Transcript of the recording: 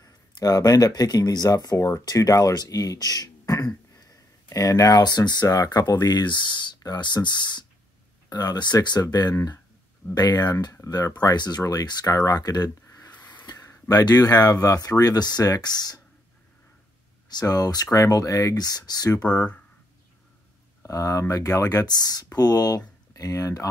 But I ended up picking these up for $2 each. And now since a couple of these, since the six have been banned, their price has really skyrocketed. But I do have three of the six. So Scrambled Eggs, Super, McElligot's Pool, and